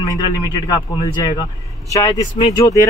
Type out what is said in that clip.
Mahindra limited का आपको मिल जाएगा। शायद इसमें जो दे